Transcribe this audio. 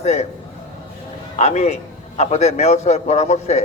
আমি আপনাদের মেয়র সাহেবের পরামর্শে।